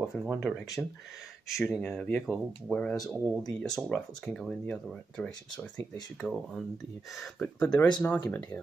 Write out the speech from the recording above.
Off in one direction, shooting a vehicle, whereas all the assault rifles can go in the other direction. So I think they should go on the... But there is an argument here.